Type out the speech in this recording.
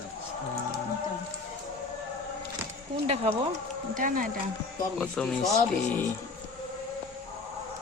কোনটা খাবো, এটা না এটা? কত মিষ্টি।